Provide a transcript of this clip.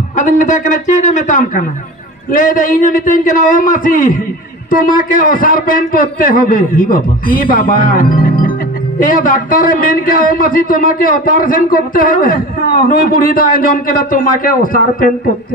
ᱟᱫᱚᱧ ᱢᱮᱛᱟᱭ ᱠᱟᱱᱟ, "ᱪᱮᱫ ᱮ ᱢᱮᱛᱟᱢ ᱠᱟᱱᱟ?" ᱞᱟᱹᱭᱫᱟ, ᱤᱧᱮ ᱢᱤᱛᱟᱹᱧ ᱠᱟᱱᱟ, "ও মাসি, তোমাকে ওষার প্যান্ট পরতে হবে।" ই বাবা। ই বাবা। ᱮᱭᱟ, ᱰᱟᱠᱛᱟᱨᱮ ᱢᱮᱱ ᱠᱮᱜᱼᱟ, "ও মাসি, তোমাকে অপারেশন করতে হবে।" ᱱᱩᱭ ᱵᱩᱲᱦᱤ ᱫᱚ ᱟᱸᱡᱚᱢ ᱠᱮᱫᱟ, "তোমাকে ওষার প্যান্ট পরতে।"